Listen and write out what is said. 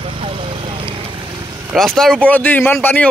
ৰাস্তাৰ ওপৰত দি ইমান পানী।